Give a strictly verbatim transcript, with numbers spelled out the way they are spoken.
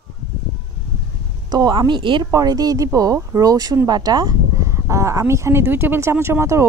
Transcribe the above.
তো আমি এরপরে দিয়ে দিব রসুন বাটা। আমি এখানে দুই টেবিল চামচের মতো।